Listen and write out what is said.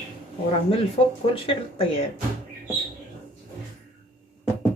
وراه من الفوق كلشي على الطياب.